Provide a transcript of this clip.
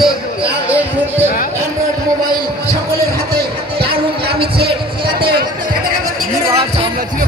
এই মুহূর্তে Android mobile সকলের হাতে দারুণ দামি সেট, তাতে ক্যামেরাবন্দি করে রাখছেন।